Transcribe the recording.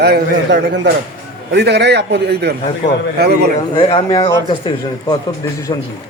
দাঁড়ান, এখানে দাঁড়ান, এদিকে দেখেন, এই আপু, এদিকে দেখেন। হ্যাঁ, বলেন। আমি ওর কাছ থেকে শুনি, তোর ডিসিশন কি?